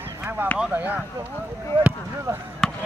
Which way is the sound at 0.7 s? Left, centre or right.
Centre.